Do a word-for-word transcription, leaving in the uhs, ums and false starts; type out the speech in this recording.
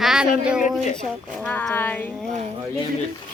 આમ જોઈ શકો છો.